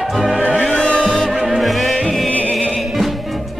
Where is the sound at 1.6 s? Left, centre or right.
Centre.